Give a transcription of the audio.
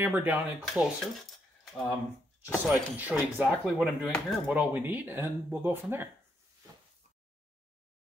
Camera down and closer, just so I can show you exactly what I'm doing here and what all we need, and we'll go from there.